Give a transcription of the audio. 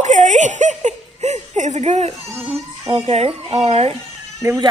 Okay. Is it good? Mm-hmm. Okay. All right. Then we got.